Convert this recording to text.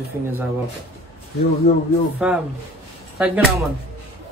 Fini sa papa. Yo, yo, yo. Fam. Sa k gen la, man?